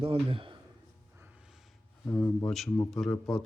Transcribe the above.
Далі бачимо перепад.